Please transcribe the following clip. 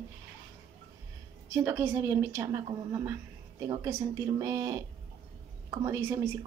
Siento que hice bien mi chamba como mamá. Tengo que sentirme, como dice mi psicóloga,